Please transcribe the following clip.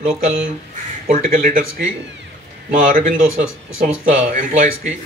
Local political లీడర్స్కి, మా అరబిందో సంస్థ ఎంప్లాయీస్కి.